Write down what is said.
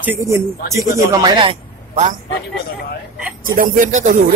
Chị cứ nhìn vào máy này. Vâng. Chị động viên các cầu thủ đi.